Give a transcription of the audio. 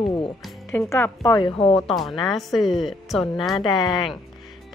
ๆถึงกลับปล่อยโฮต่อหน้าสื่อจนหน้าแดง